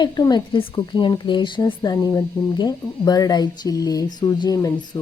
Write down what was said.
Back to Maitri's Cooking and Creations. ನಾನು ಇವತ್ತು ನಿಮಗೆ bird I chilli, ಸೂಜಿ ಮೆಣಸು.